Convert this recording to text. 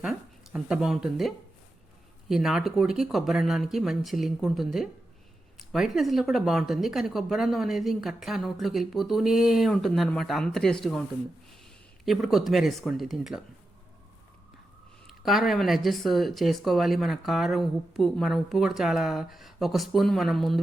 అంత బాగుంటుంది. ఈ నాటుకోడికి కొబ్బరన్నానికి మంచి లింక్ ఉంటుంది. వైట్ రైస్లో కూడా బాగుంటుంది, కానీ కొబ్బరన్నం అనేది ఇంక అట్లా నోట్లోకి వెళ్ళిపోతూనే ఉంటుంది అనమాట, అంత టేస్ట్గా ఉంటుంది. ఇప్పుడు కొత్తిమీర వేసుకోండి దీంట్లో. కారం ఏమైనా అడ్జస్ట్ చేసుకోవాలి మన కారం, ఉప్పు, మనం ఉప్పు కూడా చాలా ఒక స్పూన్ మనం ముందు.